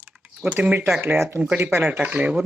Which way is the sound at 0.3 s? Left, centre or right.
Centre.